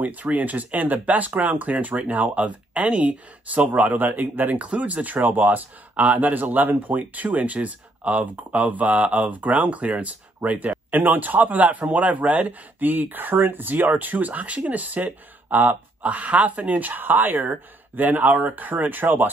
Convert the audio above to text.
3 inches, and the best ground clearance right now of any Silverado that includes the Trail Boss, and that is 11.2 inches of ground clearance right there. And on top of that, from what I've read, the current ZR2 is actually going to sit a half an inch higher than our current Trail Boss.